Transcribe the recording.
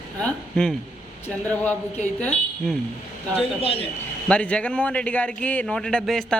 చంద్రబాబుకి అయితే మరి జగన్మోహన్ రెడ్డి గారికి 170 స్థానాలు.